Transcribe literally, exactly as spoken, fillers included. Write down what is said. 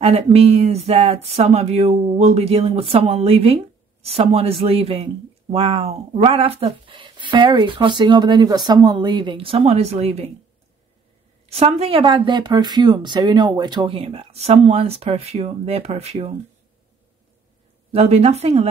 And it means that some of you will be dealing with someone leaving. Someone is leaving. Wow. Right after ferry crossing over, then you've got someone leaving. Someone is leaving. Something about their perfume. So you know what we're talking about. Someone's perfume, their perfume. There'll be nothing left.